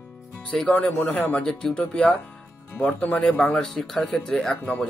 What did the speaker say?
সেই কারণে মনে হয় আমার যে টিউটোপিয়া বর্তমানে বাংলার শিক্ষার ক্ষেত্রে এক নবজাতক।